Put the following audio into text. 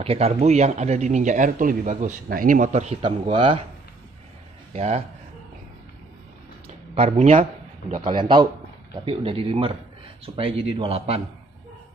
Pakai karbu yang ada di Ninja R itu lebih bagus. Nah, ini motor hitam gua ya. Karbunya udah kalian tahu, tapi udah di reamer supaya jadi 28.